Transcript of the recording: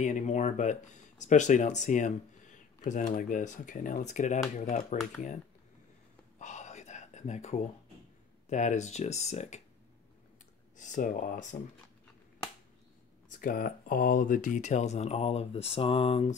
Anymore, but especially don't see them presented like this. Okay, now let's get it out of here without breaking it. Oh, look at that. Isn't that cool? That is just sick. So awesome. It's got all of the details on all of the songs.